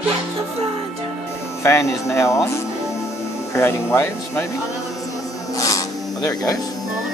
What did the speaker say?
Fan is now on, creating waves maybe. Oh, there it goes.